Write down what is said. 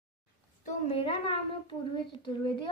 तो मेरा नाम है पूर्वी चतुर्वेदी।